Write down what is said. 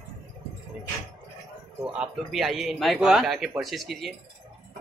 देखिए, तो आप लोग भी आइए, इनकी दुकान पे आके परचेज कीजिए।